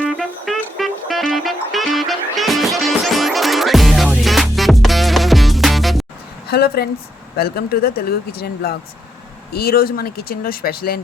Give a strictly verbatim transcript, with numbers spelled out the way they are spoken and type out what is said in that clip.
Hello friends, welcome to the Telugu Kitchen and Blogs. ఈరోజు మన కిచెన్లో స్పెషల్.